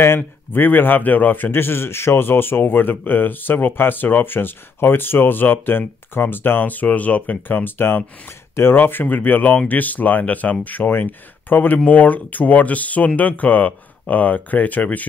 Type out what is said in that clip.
Then we will have the eruption. This shows also over the several past eruptions how it swells up, then comes down, swells up and comes down. The eruption will be along this line that I'm showing, probably more toward the Sundhnúka crater, which